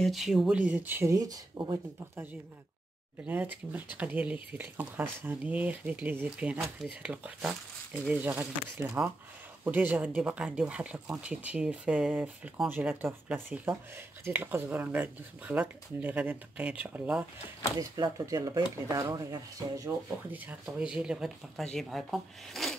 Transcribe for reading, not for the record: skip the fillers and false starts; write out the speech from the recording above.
هادشي هو اللي زدت شريت وبغيت ن partager معاكم. بنات، كملت التقضيه اللي قلت لكم خاصاني. خديت les épinards، خديت هاد القفطه اللي déjà غادي نغسلها، و déjà باقا عندي واحد la quantité في ال congélateur في بلاستيكه. خديت القزبر والمعدنوس مخلط اللي غادي نقية ان شاء الله. خديت بلاطو ديال البيض اللي ضروري غنحتاجو، وخديت هاد الطويجين اللي بغيت ن partager معكم.